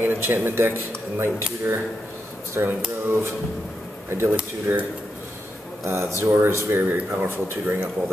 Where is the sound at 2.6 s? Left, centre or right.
Right.